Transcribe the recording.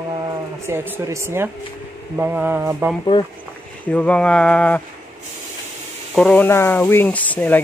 Mga accessories niya, mga bumper, yung mga Corona wings nilagay.